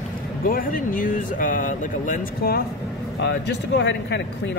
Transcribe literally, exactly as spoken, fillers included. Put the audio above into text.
Go ahead and use uh, like a lens cloth uh, just to go ahead and kind of clean